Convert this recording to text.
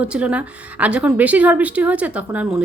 হচ্ছিল না। আর যখন বেশি ঝড় বৃষ্টি হয়েছে তখন আর মনে